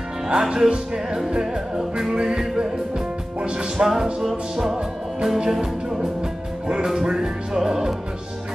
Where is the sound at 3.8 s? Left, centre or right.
Right.